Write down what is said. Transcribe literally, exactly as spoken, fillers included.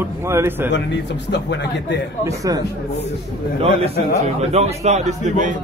Well, listen. I'm gonna need some stuff when I get there. Listen. Don't listen to him, but don't start this debate.